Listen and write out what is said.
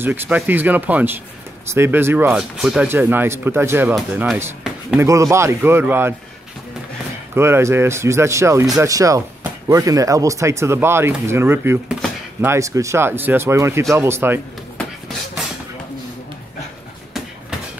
You expect he's going to punch. Stay busy, Rod. Put that jab, nice. Put that jab out there, nice. And then go to the body. Good, Rod. Good, Isaiah. Use that shell, use that shell. Working the elbows tight to the body. He's going to rip you. Nice, good shot. You see, that's why you want to keep the elbows tight.